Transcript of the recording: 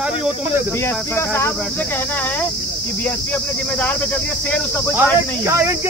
हो तुम। बीएसपी का साफ रूप से कहना है कि बीएसपी अपने जिम्मेदार पे चल रही है, सेल उसका कोई पार्ट नहीं है।